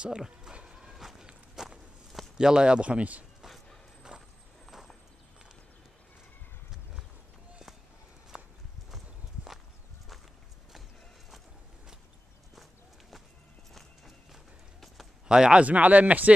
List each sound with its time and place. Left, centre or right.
0.0 s dog: centre
0.9 s a sound: centre
1.5 s walk: centre
2.3 s speech: centre
4.6 s a sound: centre
8.3 s clip-clop: centre
8.9 s clip-clop: centre
13.7 s clip-clop: centre
15.2 s speech: centre
15.6 s speech: right